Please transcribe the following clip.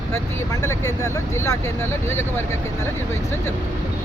ప్రతి మండల కేంద్రాల్లో, జిల్లా కేంద్రాల్లో, నియోజకవర్గ కేంద్రాల్లో నిర్వహించడం జరుగుతుంది.